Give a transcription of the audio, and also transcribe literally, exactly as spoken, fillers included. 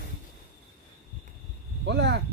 Hola.